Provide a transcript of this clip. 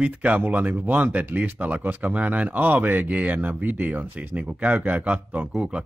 Pitkään mulla niinku Wanted-listalla, koska mä näin AVGN-videon, siis niinku käykää kattoon, googla.